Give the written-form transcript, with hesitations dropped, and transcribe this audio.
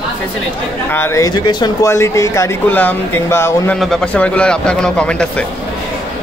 Fascinate করে। আর education quality, curriculum কিংবা অন্যান্য ব্যাপার স্যাপারগুলোর আপনার কোনো কমেন্ট আছে?